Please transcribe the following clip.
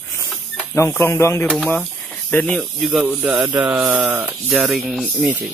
Nongkrong doang di rumah. Dan ini juga udah ada jaring ini sih.